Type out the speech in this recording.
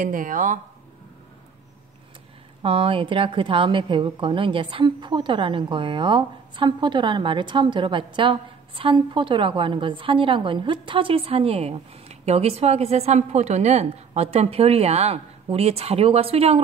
네요. 얘들아, 그 다음에 배울 거는 이제 산포도라는 거예요. 산포도라는 말을 처음 들어봤죠? 산포도라고 하는 건 산이란 건 흩어질 산이에요. 여기 수학에서 산포도는 어떤 별량, 우리 자료가 수량으로.